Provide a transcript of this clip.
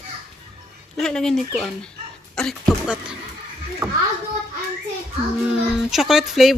Lahi lagi ni kuan. Aray ko kabugat. Chocolate flavor.